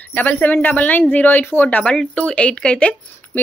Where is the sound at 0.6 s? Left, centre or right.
Left.